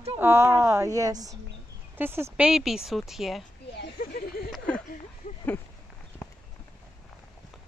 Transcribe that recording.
Ah, yes. This is baby 苏铁。 Yes.